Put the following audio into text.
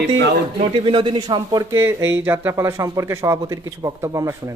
নটি বিনোদিনী সম্পর্কে, এই যাত্রাপালা সম্পর্কে সভাপতির কিছু বক্তব্য আমরা শুনে।